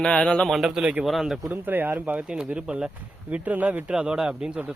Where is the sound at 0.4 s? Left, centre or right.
Centre.